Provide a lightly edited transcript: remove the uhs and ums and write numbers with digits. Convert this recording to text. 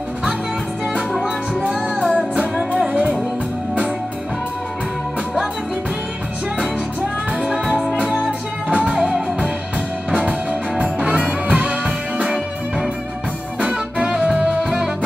I can't stand to watch love turn to hate. But if you need to change your terms, let's negotiate.